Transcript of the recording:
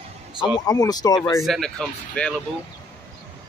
So I want to start right here. If a center comes available,